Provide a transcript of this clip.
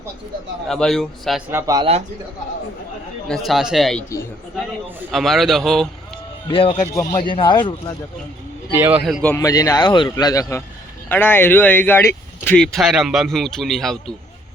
આ બાજુ સાસના પાલા ને સાસે આવી ગઈ છે. અમારો દહો. બે વખત ગામમાં જઈને આવ્યો રોટલા દખા. બે વખત ગોમમાં જઈને આવ્યો હોય રોટલા દખા. અને આ એર્યું એ ગાડી ફ્રી ફાયર રમવામાં ઊંચું નહીં આવતું.